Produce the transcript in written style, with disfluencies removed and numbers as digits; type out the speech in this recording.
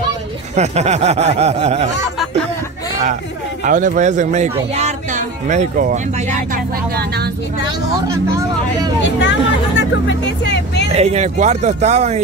¿A dónde fue eso? ¿En México? Vallarta. México. En Vallarta fue que andaban su Estábamos en una competencia de pedo. En el cuarto estaban.